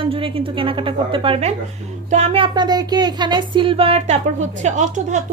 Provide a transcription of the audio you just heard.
জুড়ে কিন্তু কেনাকাটা করতে পারবেন। তো আমি আপনাদেরকে এখানে সিলভার, তারপর হচ্ছে অষ্টধাতু।